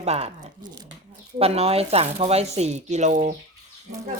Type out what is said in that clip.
บาท ป้าน้อยสั่งเขาไว้4 กิโล มันก็